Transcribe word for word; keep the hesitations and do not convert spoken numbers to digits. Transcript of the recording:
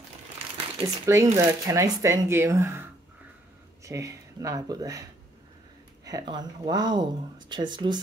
It's playing the can I stand game. Okay, now I put the hat on. Wow, translucent.